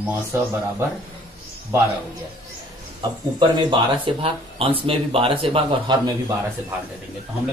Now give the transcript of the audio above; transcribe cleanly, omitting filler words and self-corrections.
मस बराबर 12 हो गया। अब ऊपर में 12 से भाग, अंश में भी 12 से भाग और हर में भी 12 से भाग दे देंगे। तो हम लोग।